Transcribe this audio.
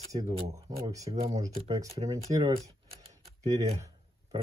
22. Ну, вы всегда можете поэкспериментировать,